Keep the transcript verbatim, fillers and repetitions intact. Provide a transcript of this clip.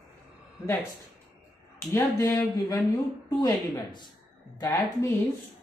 Next, here they have given you two elements. That means